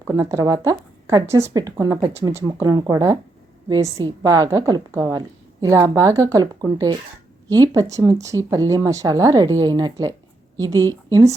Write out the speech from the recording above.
తర్వాత కట్ చేసి పెట్టుకున్న పచ్చిమిర్చి ముక్కలను కూడా వేసి బాగా కలుపుకోవాలి. ఇలా బాగా కలుపుకుంటే ఈ పచ్చిమిర్చి పల్లీ మసాలా రెడీ అయినట్లే. ఇది.